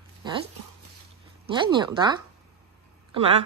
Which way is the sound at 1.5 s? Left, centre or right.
Centre.